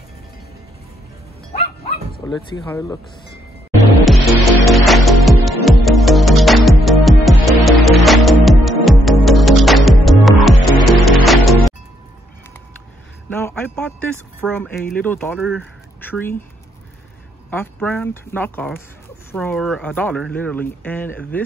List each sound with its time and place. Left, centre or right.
1.6 s bow-wow: centre
2.5 s speech: centre
4.0 s music: centre
13.3 s speech: centre
17.5 s speech: centre